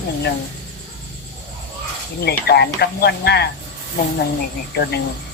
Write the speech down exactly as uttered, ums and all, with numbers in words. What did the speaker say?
หนึ่งหนึ่ง กินในการคำนวณมาหนึ่งหนึ่งนี่นี่ตัวหนึ่ง